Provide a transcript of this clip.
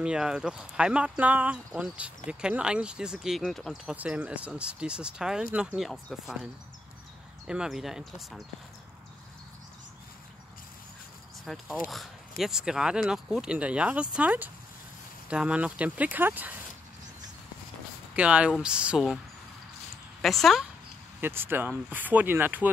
Mir doch heimatnah und wir kennen eigentlich diese Gegend und trotzdem ist uns dieses Teil noch nie aufgefallen. Immer wieder interessant. Ist halt auch jetzt gerade noch gut in der Jahreszeit, da man noch den Blick hat. Gerade umso besser, jetzt bevor die Natur